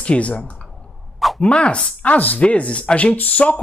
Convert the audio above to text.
Pesquisa. Mas, às vezes, a gente só